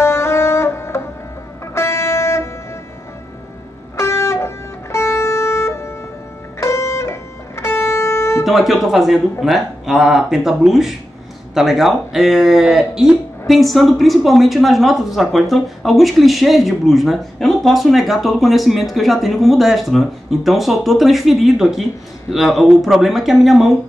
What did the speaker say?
Então aqui eu estou fazendo, né, a pentablues, tá legal? E pensando principalmente nas notas dos acordes. Então, alguns clichês de blues, né? Eu não posso negar todo o conhecimento que eu já tenho como destro, né? Então, só estou transferido aqui. O problema é que a minha mão